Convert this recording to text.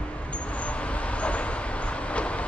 (no speech)